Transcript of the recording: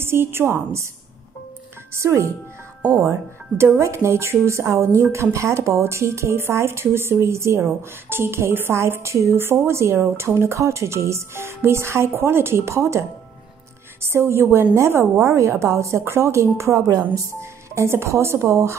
Drums. 3. Or directly choose our new compatible TK5230, TK5240 toner cartridges with high-quality powder. So you will never worry about the clogging problems and the possible